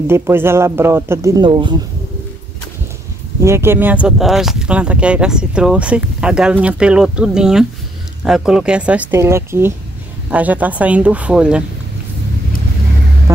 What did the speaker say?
Depois ela brota de novo. E aqui as minhas outras plantas que a Iraci trouxe. A galinha pelou tudinho. Aí eu coloquei essas telhas aqui. Aí já tá saindo folha.